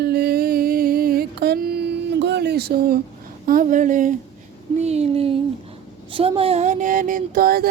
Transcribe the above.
ಕಣ್ಗೊಳಿಸೋ ಅವಳೇ ನೀಲಿ. ಸಮಯನೇ ನಿಂತೋದ.